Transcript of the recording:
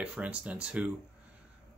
For instance, who